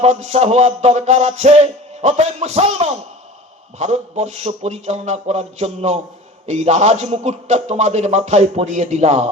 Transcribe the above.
বাদশাহ হওয়ার দরকার আছে। অতএব মুসলমান, ভারতবর্ষ পরিচালনা করার জন্য এই রাজমুকুটটা তোমাদের মাথায় পরিয়ে দিলাম।